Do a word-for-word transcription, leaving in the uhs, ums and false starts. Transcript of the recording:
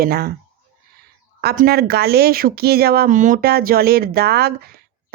না। আপনার গালে শুকিয়ে যাওয়া মোটা জলের দাগ।